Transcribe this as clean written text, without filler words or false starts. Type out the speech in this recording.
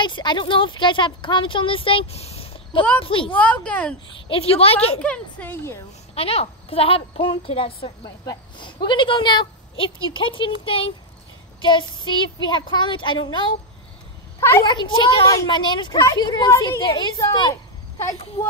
I don't know if you guys have comments on this thing, but Look, please, Logan, if you like it, I can see you. I know, because I have it pointed at a certain way. But we're gonna go now. If you catch anything, just see if we have comments. I don't know. Or I can check it on my Nana's computer and see if there is thing. Take